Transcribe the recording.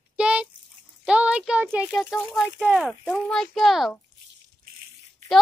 Don't let go, Jacob. Don't let go. Don't let go.